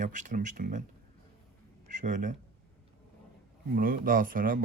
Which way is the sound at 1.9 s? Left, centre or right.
Right.